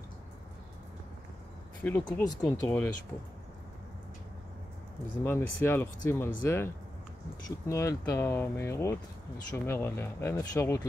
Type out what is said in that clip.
אפילו cruise control יש פה. בזמן נסיעה לוחצים על זה, פשוט נועל את המהירות ושומר עליה. אין אפשרות.